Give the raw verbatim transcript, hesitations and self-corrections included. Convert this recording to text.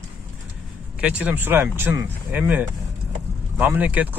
Кечирим сурайм, чын. Эми мамлекет.